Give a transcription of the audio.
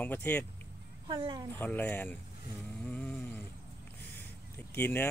ของประเทศ ฮอลแลนด์ ฮอลแลนด์ ไปกินแล้ว